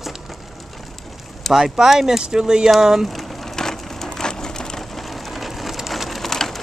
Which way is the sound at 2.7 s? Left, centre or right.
Centre.